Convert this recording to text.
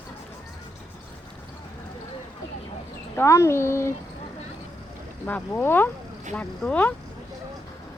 টমি বাবু, laddu.